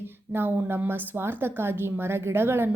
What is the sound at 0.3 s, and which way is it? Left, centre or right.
A woman's voice, right.